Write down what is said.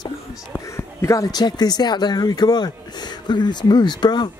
Moose. You got to check this out, Naomi. Come on. Look at this moose, bro.